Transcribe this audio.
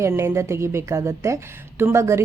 ಎಣ್ಣೆಯಿಂದ ತೆಗಿಬೇಕಾಗತ್ತೆ. ತುಂಬ ಗರಿ.